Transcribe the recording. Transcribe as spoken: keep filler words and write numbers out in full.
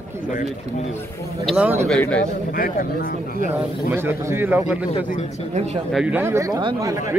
Love you, چمی دیو۔ Very nice. ماشاءاللہ، تسیں وی لاء کر لتا سی؟ Have you done your law?